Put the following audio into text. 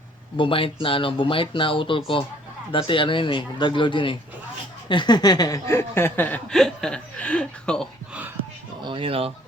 Bumait na ano, bumait na utol ko. Dati ano yun eh, drug lord yun eh. Oo. Oo.